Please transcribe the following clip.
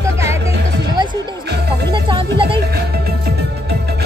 तो कह रहे थे ये तो सिल्वर सीट है, इसमें तो कहीं ना चांदी लगाई।